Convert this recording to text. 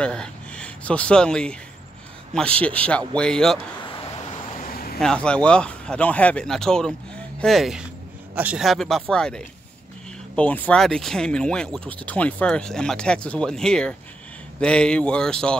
So suddenly my shit shot way up. And I was like, well, I don't have it. And I told him, hey, I should have it by Friday. But when Friday came and went, which was the 21st, and my taxes wasn't here, they were salty.